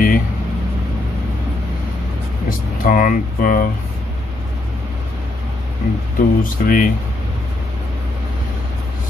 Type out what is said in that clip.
स्थान पर दूसरी।